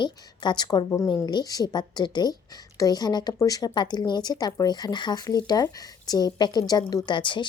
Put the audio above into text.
কাজ করব মেনলি সেই পাত্রেতেই। তো এখানে একটা পরিষ্কার পাতিল নিয়েছি, তারপর এখানে হাফ লিটার যে প্যাকেটজাত দুধ আছে।